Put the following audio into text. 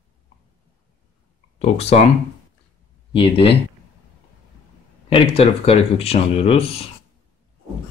97. Her iki tarafı karekök için alıyoruz.